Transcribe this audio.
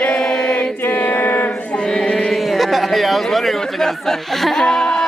Yeah, I was wondering what you're gonna say.